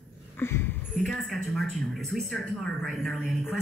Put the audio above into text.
You guys got your marching orders. We start tomorrow bright and early. Any questions?